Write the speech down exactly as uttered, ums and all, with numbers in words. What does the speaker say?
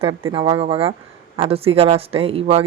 ಇರ್ತೀನಿ ಅವಾಗವಾಗ, ಅದು ಸಿಗಲ್ಲ ಅಷ್ಟೇ. ಇವಾಗ.